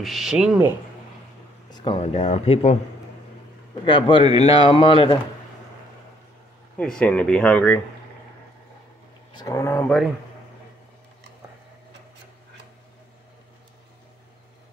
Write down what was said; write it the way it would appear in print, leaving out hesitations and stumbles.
Sashimi. What's going down, people? We got Buddy the Nile Monitor. You seem to be hungry. What's going on, buddy?